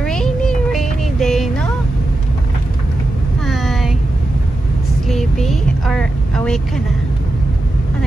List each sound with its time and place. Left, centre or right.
0.0 s music: centre
3.4 s a sound: centre
5.0 s vehicle: centre